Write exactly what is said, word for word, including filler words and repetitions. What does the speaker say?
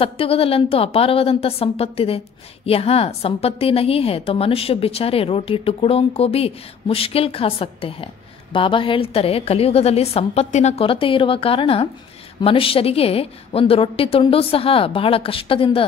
ಸತ್ಯುಗದಲ್ಲಂತೂ ಅಪಾರವಾದಂಥ ಸಂಪತ್ತಿದೆ. ಯಹ ಸಂಪತ್ತಿ ನಹಿ ಹೈ ತೋ ಮನುಷ್ಯ ಬಿಚಾರೆ ರೋಟಿ ಟುಕುಡೋಂ ಕೋ ಭಿ ಮುಷ್ಕಿಲ್ ಖಾ ಸಕ್ತೆ ಹೈ. ಬಾಬಾ ಹೇಳ್ತಾರೆ, ಕಲಿಯುಗದಲ್ಲಿ ಸಂಪತ್ತಿನ ಕೊರತೆ ಇರುವ ಕಾರಣ ಮನುಷ್ಯರಿಗೆ ಒಂದು ರೊಟ್ಟಿ ತುಂಡು ಸಹ ಬಹಳ ಕಷ್ಟದಿಂದ.